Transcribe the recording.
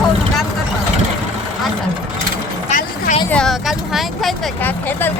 કામ કરવા પાછા કાલું થાય, કાલું હાઈ થાય ને તો ખેતર.